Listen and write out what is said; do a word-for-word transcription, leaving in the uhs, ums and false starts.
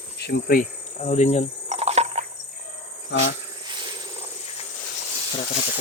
Siyempre, ano din yun. Ha? Tara, tara, tara.